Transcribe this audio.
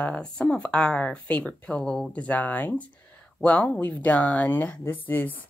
Some of our favorite pillow designs. Well, we've done, this is